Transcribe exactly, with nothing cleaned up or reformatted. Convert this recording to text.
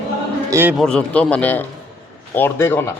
এই পর্যন্ত মানে অর্ধেকও না।